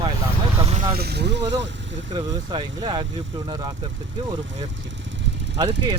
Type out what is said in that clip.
இல்லாமல் தமிழ்நாடு முழுவதும் இருக்கிற விவசாயிகளை அக்ரிப்ரூனர் ஆக்கிறதுக்கு ஒரு முயற்சி. அதுக்கு.